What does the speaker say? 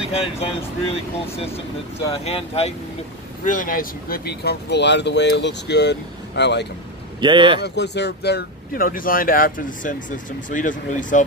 Kind of designed this really cool system that's hand tightened, really nice and grippy, comfortable, out of the way. It looks good. I like them. Yeah. Of course, they're you know, designed after the Sinn system, so he doesn't really sell.